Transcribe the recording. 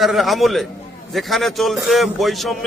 আমলে যেখানে চলছে বৈষম্য।